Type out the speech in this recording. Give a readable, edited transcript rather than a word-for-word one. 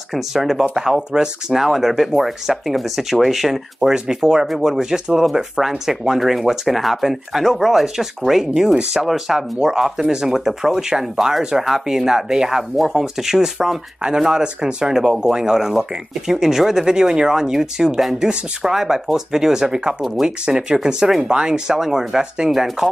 Concerned about the health risks now, and they're a bit more accepting of the situation, whereas before everyone was just a little bit frantic, wondering what's going to happen. And overall, it's just great news. Sellers have more optimism with the approach, and buyers are happy in that they have more homes to choose from, and they're not as concerned about going out and looking. If you enjoyed the video and you're on YouTube, then do subscribe. I post videos every couple of weeks, and if you're considering buying, selling, or investing, then call